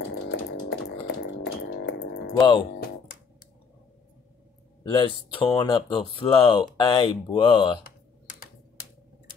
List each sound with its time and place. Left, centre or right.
0.3 s chainsaw: left
2.3 s speech: centre
4.9 s speech: centre